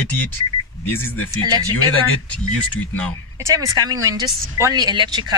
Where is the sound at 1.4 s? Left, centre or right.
Centre.